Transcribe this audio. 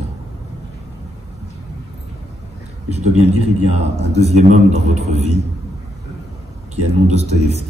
Et je dois bien dire, il y a un deuxième homme dans votre vie qui a le nom Dostoïevski.